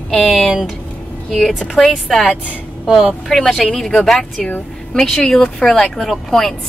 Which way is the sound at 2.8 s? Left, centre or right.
Centre.